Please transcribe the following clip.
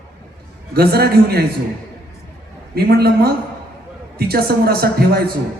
गजरा घेऊन यायचो. मी म्हणलं मग तिच्या समोर असा ठेवायचो.